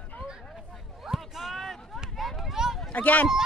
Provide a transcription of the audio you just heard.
Again.